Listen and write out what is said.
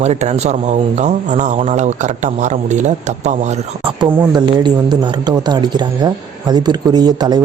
மாதிரி டிரான்ஸ்ஃபார்ம் ஆகுங்க. ஆனால் அவனால் கரெக்டாக மாற முடியல, தப்பாக மாறுறான். அப்பவும் அந்த லேடி வந்து நருட்டோவை தான் அடிக்கிறாங்க. மதிப்பிற்குரிய தலைவர்.